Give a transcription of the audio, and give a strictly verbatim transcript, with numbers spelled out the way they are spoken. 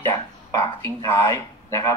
จะฝากทิ้งท้ายนะครับ